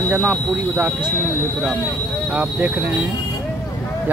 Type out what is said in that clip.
अंजनापुरी उदा कृष्ण मधेपुरा में आप देख रहे हैं।